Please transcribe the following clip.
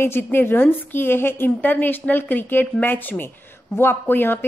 जितने रन्स किए हैं international cricket match में वो आपको यहाँ पे।